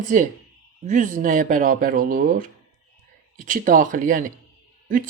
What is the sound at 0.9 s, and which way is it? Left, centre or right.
Speech, right.